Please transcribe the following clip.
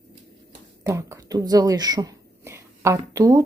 Так, тут залишу. А тут.